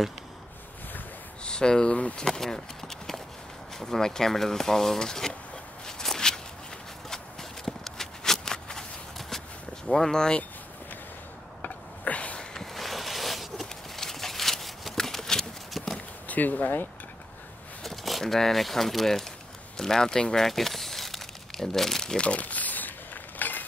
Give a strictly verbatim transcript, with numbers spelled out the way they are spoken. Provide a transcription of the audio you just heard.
So let me take out. Hopefully my camera doesn't fall over. There's one light. Two light. And then it comes with the mounting brackets and then your bolts.